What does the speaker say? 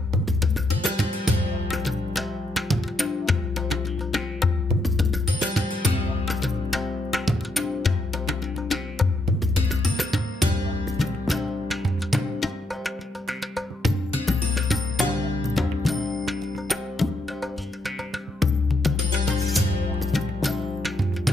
(no speech)